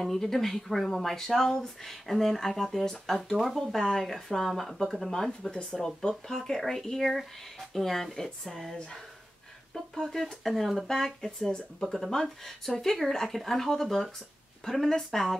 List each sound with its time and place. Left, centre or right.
0.0 s speech: centre
5.5 s speech: centre
10.1 s speech: centre
10.9 s speech: centre